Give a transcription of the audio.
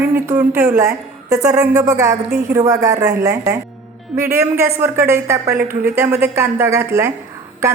नितळून ठेवलाय. त्याचा रंग बघा अगदी हिरवागार राहिलाय. मीडियम गॅसवर कढई तापायला ठेवली, त्यामध्ये कांदा घातलाय.